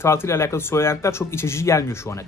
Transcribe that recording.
6 ile alakalı söylentiler çok iç açıcı gelmiyor şu ana.